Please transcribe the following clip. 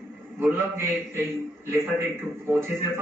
বললাম যে এই লেখাটা একটু পৌঁছে যেত।